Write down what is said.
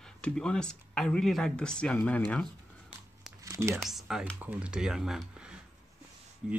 To be honest, I really like this young man, yeah? Yes, I called it a young man. You